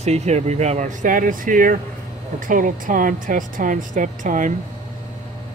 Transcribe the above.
See here, we have our status here, our total time, test time, step time.